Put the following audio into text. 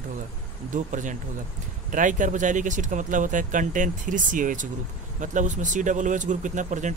होगा, दो प्रेजेंट होगा। Try carboxylic acid का मतलब होता है contain 3 COH group, मतलब उसमें COOH group कितना प्रेजेंट।